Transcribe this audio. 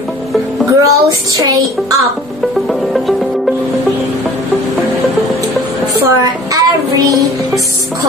Grow straight up. For every